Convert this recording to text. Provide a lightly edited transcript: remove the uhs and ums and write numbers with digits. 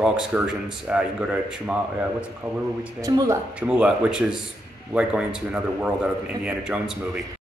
All excursions. You can go to Chamula, what's it called? Where were we today? Chamula. Chamula, which is like going into another world out of an Indiana Jones movie.